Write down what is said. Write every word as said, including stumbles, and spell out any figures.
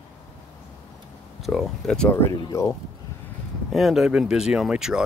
So that's all ready to go. And I've been busy on my truck.